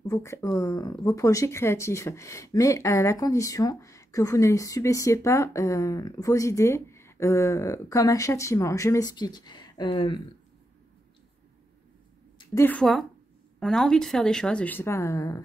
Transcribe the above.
Vos projets créatifs, mais à la condition que vous ne subissiez pas vos idées comme un châtiment. Je m'explique. Des fois, on a envie de faire des choses, je sais pas,